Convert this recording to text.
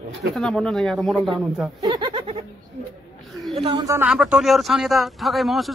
त्यस्तो नभन्नु न यार, मोरल डाउन हुन्छ। यता हुन्छन् हाम्रो टोलीहरू छन्, यता ठगाइ महसुस।